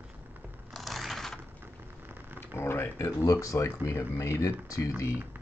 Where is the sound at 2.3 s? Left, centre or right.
Left.